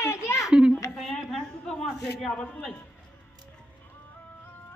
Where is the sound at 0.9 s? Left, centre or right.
Centre.